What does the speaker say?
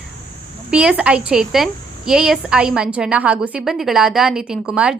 PSI Chetan, ASI Manjanna ಹಾಗೂ ಸಿಬ್ಬಂದಿಗಳಾದ ನಿತಿನ್ ಕುಮಾರ್.